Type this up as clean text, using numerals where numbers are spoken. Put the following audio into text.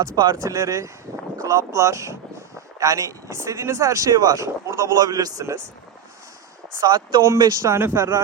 Yat partileri, club'lar, yani istediğiniz her şey var. Burada bulabilirsiniz. Saatte 15 tane Ferrari.